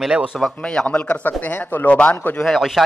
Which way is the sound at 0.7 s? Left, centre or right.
Centre.